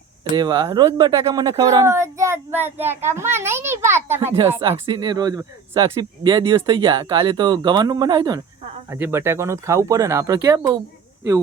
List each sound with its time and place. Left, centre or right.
0.3 s speech: centre